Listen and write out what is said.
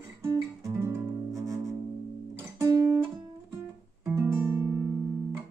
(no speech)